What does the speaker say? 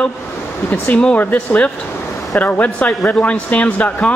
You can see more of this lift at our website, redlinestands.com.